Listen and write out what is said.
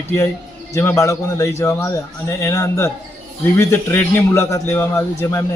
ITI, જેમાં બાળકોને લઈ જવામાં આવ્યા અને એના અંદર વિવિધ ટ્રેડની મુલાકાત લેવામાં આવી, જેમાં એમને.